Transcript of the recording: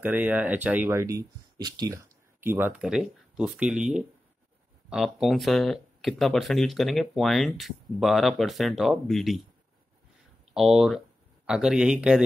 करें या HIYD steel की बात करें तो उसके लिए आप कौन सा कितना परसेंट यूज करेंगे, 0.12% ऑफ BD। और अगर यही कह दे।